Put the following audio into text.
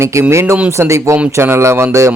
இன்னைக்கு மீண்டும் சந்திப்போம் சேனலில் வந்து.